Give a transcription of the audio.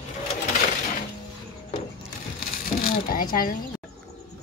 Tại sao nó?